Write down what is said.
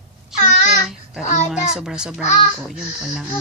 Siyempre, pag yung mga sobra-sobra lang po, yun po lang.